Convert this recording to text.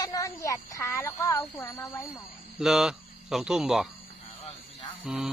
นอนเหยียดขาแล้วก็เอาหัวมาไว้หมอน เลอ2 ทุ่มบ่